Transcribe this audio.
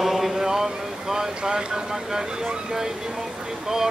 Δεόμεθα υπέρ των μακαρίων και αειδήμων κτητόρων.